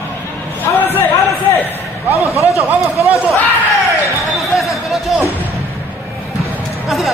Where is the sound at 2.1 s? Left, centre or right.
Left.